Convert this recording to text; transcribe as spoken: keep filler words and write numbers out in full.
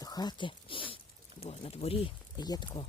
До хати, бо на дворі є тако.